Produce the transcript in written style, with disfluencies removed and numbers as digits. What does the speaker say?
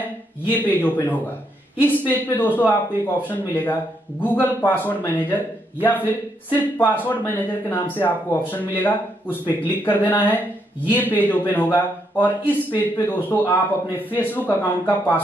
ये page open होगा। इस पेज पे दोस्तों आपको एक ऑप्शन मिलेगा Google password manager या फिर सिर्फ पासवर्ड मैनेजर के नाम से आपको ऑप्शन मिलेगा, उस पर क्लिक कर देना है। ये पेज ओपन होगा और इस पेज पे दोस्तों आप अपने फेसबुक अकाउंट का पासवर्ड